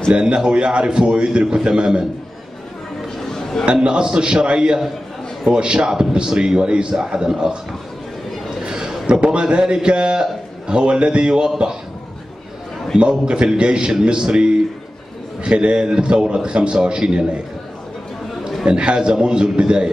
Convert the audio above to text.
لأنه يعرف ويدرك تماما أن أصل الشرعية هو الشعب المصري وليس أحدا آخر. ربما ذلك هو الذي يوضح موقف الجيش المصري خلال ثورة 25 يناير. انحاز منذ البداية.